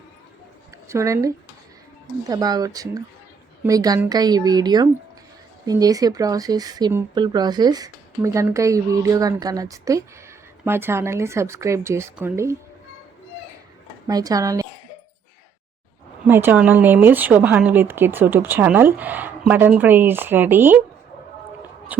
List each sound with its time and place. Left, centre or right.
0.9 s speech: centre
14.1 s speech: centre
16.2 s speech: centre